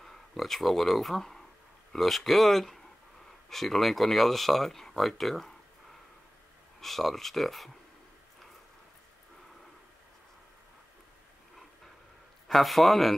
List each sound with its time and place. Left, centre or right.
0.0 s speech: centre
12.4 s speech: centre